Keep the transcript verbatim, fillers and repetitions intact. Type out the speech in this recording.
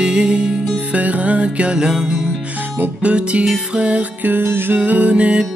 Faire un câlin, mon petit frère que je n'ai.